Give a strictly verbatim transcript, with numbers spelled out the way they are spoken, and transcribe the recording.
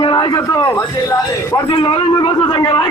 నాయకత్వం వర్ధిల్లాలి. వర్ధిల్లాలి. న్యూ బస్సు సంఘ.